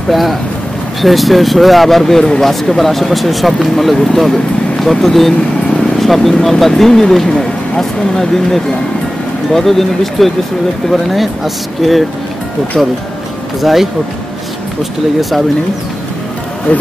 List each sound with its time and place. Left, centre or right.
0.1 s speech: centre
13.6 s speech: centre